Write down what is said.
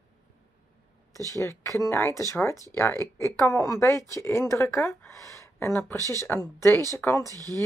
Het is hier knijtershard. Ja, ik kan wel een beetje indrukken. En dan precies aan deze kant hier.